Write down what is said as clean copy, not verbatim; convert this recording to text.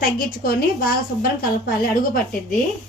తగ్గించుకొని బాగా శుభ్రం కలపాలి, అడుగు పట్టిద్ది.